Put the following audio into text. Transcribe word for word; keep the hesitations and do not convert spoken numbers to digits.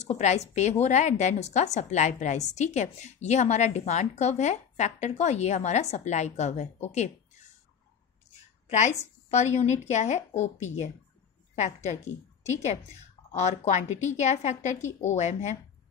उसको प्राइस पे हो रहा है, then उसका सप्लाई प्राइस, ठीक है। ये हमारा डिमांड कर्व है फैक्टर का और ये हमारा सप्लाई कर्व है। Okay, price per unit क्या है, ओ पी है फैक्टर की, ठीक है, और क्वांटिटी क्या है फैक्टर की, ओ एम है।